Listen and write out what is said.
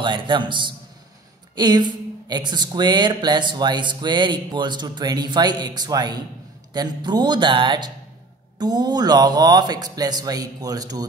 Logarithms. If x square plus y square equals to 25xy, then prove that 2 log of x plus y equals to